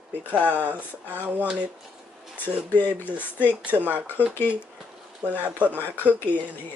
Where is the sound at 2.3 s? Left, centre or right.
Left.